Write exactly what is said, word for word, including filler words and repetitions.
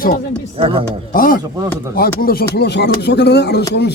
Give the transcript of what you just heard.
হ্যাঁ, পনেরোশো, ষোলোশো, আঠারোশো কেটে আঠারোশো।